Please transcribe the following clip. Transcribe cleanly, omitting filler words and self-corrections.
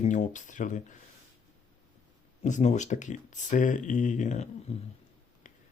Обстріли. Знову ж таки, це і